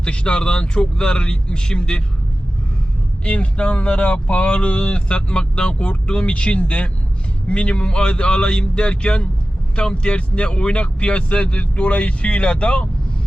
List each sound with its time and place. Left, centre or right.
0.0 s speech: left
3.2 s speech: left